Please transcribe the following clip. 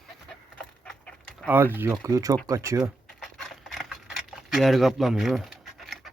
Az yakıyor, çok kaçıyor. Yer kaplamıyor.